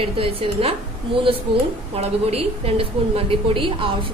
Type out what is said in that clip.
എടുത്ത് വെച്ചിരുന്ന 3 സ്പൂൺ മുളക് പൊടി, 2 സ്പൂൺ മല്ലിപ്പൊടി, ആവശ്യത്തിന്.